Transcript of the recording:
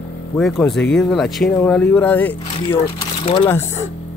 Pude conseguir de la China una libra de biobolas.